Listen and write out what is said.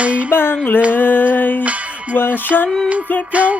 บ้างเลย ว่าฉันกับเขา